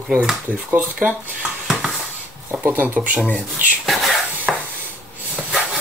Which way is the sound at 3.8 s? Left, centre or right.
Centre.